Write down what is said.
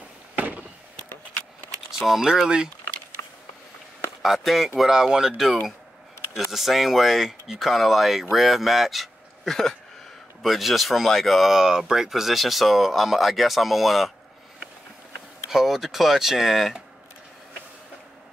So I'm literally, I think what I want to do is the same way you kind of like rev match, but just from like a brake position. So I guess I'm gonna want to hold the clutch in.